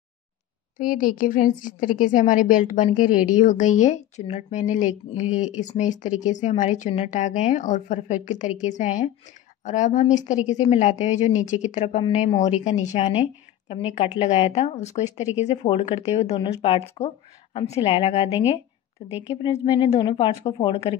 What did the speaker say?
तो ये देखिए फ्रेंड्स, इस तरीके से हमारी बेल्ट बन के रेडी हो गई है। चुन्नट मैंने ले इसमें इस तरीके से हमारे चुन्नट आ गए हैं और परफेक्ट तरीके से आए हैं। और अब हम इस तरीके से मिलाते हुए जो नीचे की तरफ हमने मोहरी का निशान है, हमने कट लगाया था, उसको इस तरीके से फोल्ड करते हुए दोनों पार्ट्स को हम सिलाई लगा देंगे। तो देखिए फ्रेंड्स, मैंने दोनों पार्ट्स को फोल्ड कर।